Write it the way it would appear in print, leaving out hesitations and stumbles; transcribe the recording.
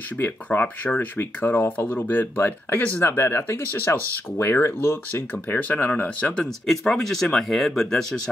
It should be a crop shirt. It should be cut off a little bit, but I guess it's not bad. I think it's just how square it looks in comparison. I don't know. It's probably just in my head, but that's just